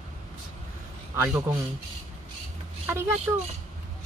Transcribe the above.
Algo con... Arigato.